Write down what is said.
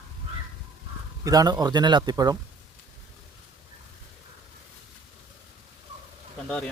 ഇതാണ് ഒറിജിനൽ അത്തിപ്പഴം. കണ്ടാ അറിയാം.